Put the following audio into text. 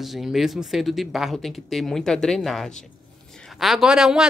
Mesmo sendo de barro, tem que ter muita drenagem. Agora, uma